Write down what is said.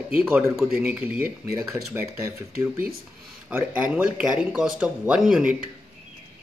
एक ऑर्डर को देने के लिए मेरा खर्च बैठता है 50 रुपीज़ और annual carrying cost of one unit।